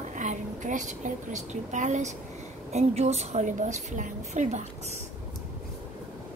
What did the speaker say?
Aaron Cresswell, Crystal Palace, and Jose Holebas, Flying Fullbacks.